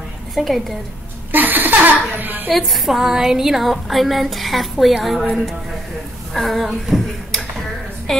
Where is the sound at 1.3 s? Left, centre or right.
Right.